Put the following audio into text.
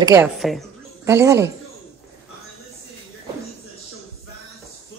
¿Qué hace? Dale, dale.